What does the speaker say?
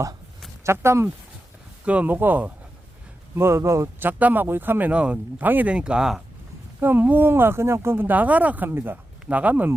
작담 그 뭐고 뭐 작담하고 이렇게 하면은 방해되니까 그냥 뭔가 그냥 나가라 합니다. 나가면.